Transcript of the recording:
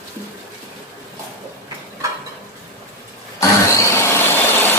(no speech)